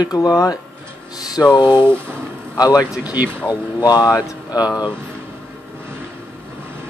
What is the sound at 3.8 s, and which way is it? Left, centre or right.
Speech, left.